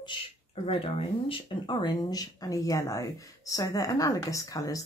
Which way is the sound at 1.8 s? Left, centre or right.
Left.